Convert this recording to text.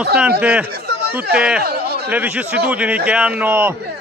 Nonostante tutte le vicissitudini che hanno